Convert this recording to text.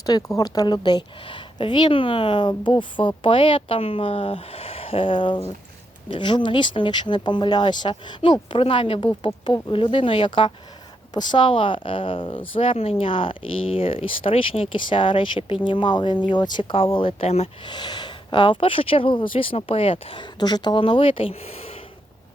Когорта людей. Він був поетом, журналістом, якщо не помиляюся. Ну, принаймні, був людиною, яка писала звернення і історичні якісь речі піднімав, він його цікавили теми. В першу чергу, звісно, поет, дуже талановитий.